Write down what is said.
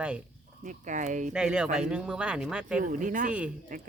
แม่ไก่ ได้แล้วใบหนึ่งเมื่อวานนี่มาแต่ อยู่นี่เนาะ บิ๊กซี แต่